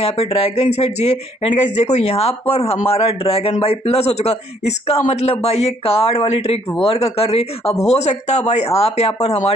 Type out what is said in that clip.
यहाँ पे dragon side J. And guys देखो यहाँ पर हमारा ड्रैगन भाई प्लस हो चुका, इसका मतलब भाई ये कार्ड वाली ट्रिक वर्क कर रही। अब हो सकता है भाई आप यहाँ पर हमारे।